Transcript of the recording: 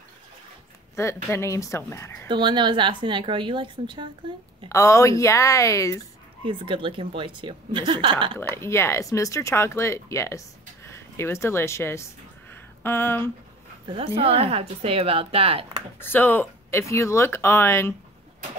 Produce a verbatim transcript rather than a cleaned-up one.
The, the names don't matter. The one that was asking that girl, you like some chocolate? Yeah. Oh, yes. He's a good-looking boy, too. Mister Chocolate. Yes. Mister Chocolate, yes. He was delicious. Um, But that's all I have to say about that. So, if you look on